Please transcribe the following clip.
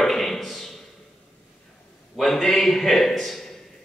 Hurricanes, when they hit,